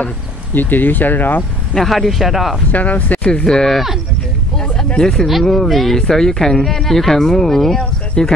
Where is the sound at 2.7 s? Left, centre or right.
Left.